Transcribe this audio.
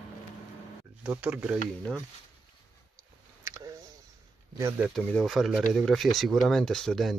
Il dottor Gravina mi ha detto mi devo fare la radiografia, sicuramente sto dente.